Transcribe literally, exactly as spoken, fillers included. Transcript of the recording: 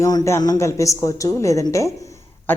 ఉంటే అన్నం కలిపేసుకోవచ్చు, లేదంటే.